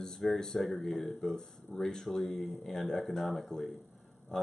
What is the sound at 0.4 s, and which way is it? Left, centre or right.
Speech, centre.